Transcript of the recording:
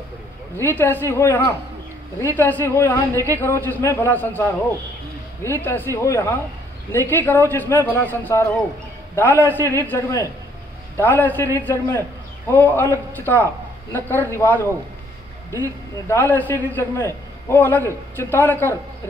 रीत ऐसी हो यहाँ, रीत ऐसी हो यहाँ, नेकी करो जिसमें भला संसार हो। रीत ऐसी हो यहाँ, नेकी करो जिसमें भला संसार हो। डाल ऐसी रीत जग में, डाल ऐसी रीत जग में, हो अलग चिता न कर रिवाज हो। डाल ऐसी रीत जग में, हो अलग चिंता न कर।